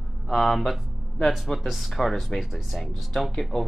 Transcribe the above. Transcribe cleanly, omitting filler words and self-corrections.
But that's what this card is basically saying. Just don't get over.